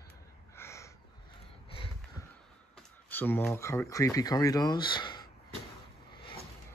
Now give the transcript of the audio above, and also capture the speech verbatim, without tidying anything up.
Some more cor- creepy corridors.